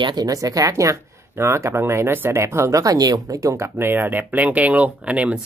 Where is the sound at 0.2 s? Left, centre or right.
Right.